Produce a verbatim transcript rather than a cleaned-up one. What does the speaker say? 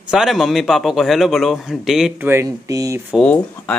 सारे mummy papa को hello बोलो। Day twenty four.